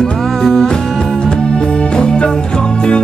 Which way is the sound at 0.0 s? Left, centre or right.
Centre.